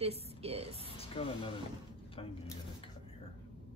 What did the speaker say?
This is. It's got another thing you gotta cut here.